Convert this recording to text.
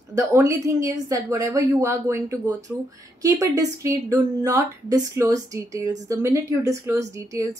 The only thing is that whatever you are going to go through, keep it discreet. Do not disclose details. The minute you disclose details,